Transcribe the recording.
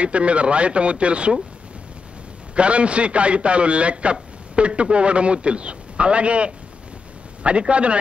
కాగితం మీద రాయటము తెలుసు, కరెన్సీ కాగితాలు లెక్క పెట్టుకోవడము తెలుసు. అలాగే. అది కాదు.